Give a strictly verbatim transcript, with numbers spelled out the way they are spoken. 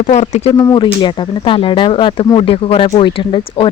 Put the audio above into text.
പുറത്തേക്കൊന്നും മുറിയില്ല കേട്ടോ. പിന്നെ തലയുടെ ഭാഗത്ത് മുടിയൊക്കെ കുറേ പോയിട്ടുണ്ട്.